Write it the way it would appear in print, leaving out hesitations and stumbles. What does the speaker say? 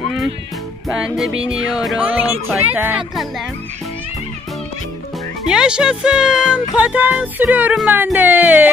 Ben de biniyorum. Onu içine Paten. sokalım. Yaşasın! Paten sürüyorum ben de.